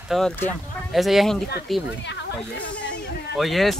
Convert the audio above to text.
Todo el tiempo. Eso ya es indiscutible. Hoy es.